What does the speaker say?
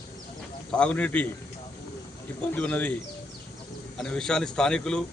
తాగునీటి ఇబ్బంది ఉన్నది అనే విషయాన్ని స్థానికులు.